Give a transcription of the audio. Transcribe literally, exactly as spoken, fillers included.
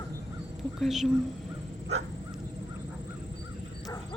Покажу.